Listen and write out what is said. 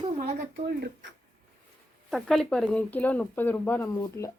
மிளகாத்தூள் இருக்கு. தக்காளி பாருங்க, கிலோ 30 ரூபாய் நம்ம ஊரில்.